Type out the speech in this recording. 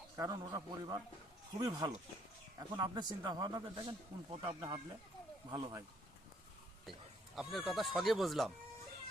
কারণ ওরা পরিবার খুবই ভালো। এখন আপনি চিন্তা ভাবনা করে দেখেন কোন পথে আপনি হাঁটলে ভালো হয়। আপনার কথা সগে বুঝলাম।